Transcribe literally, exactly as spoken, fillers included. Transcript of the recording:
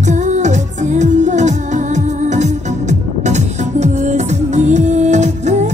Уәдем бар өзіңе.